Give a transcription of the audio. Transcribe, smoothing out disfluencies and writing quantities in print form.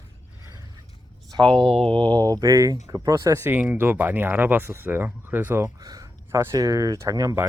사업의 그 processing도 많이 알아봤었어요. 그래서 사실 작년 말.